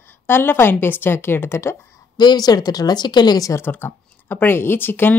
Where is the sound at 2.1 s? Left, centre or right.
Left.